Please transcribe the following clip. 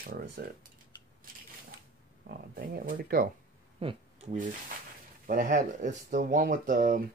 Where is it? Oh, dang it, where'd it go? Weird. But it's the one with the